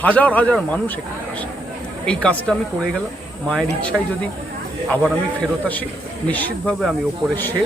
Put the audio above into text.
হাজার হাজার মানুষ এখানে আসে। এই কাজটা আমি করে গেলাম। মায়ের ইচ্ছায় যদি আবার আমি ফেরত আসি, নিশ্চিতভাবে আমি ওপরে।